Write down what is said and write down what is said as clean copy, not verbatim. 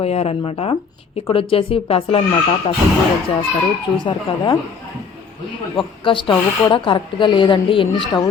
పోయారనమాట. ఇక్కడ వచ్చేసి పెసలు అనమాట, పెసలు పూజలు చేస్తారు. చూసారు కదా, ఒక్క స్టవ్ కూడా కరెక్ట్గా లేదండి. ఎన్ని స్టవ్.